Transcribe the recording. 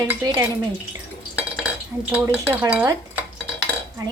पीठ आणि मीठ आणि थोडीशी हळद. आणि.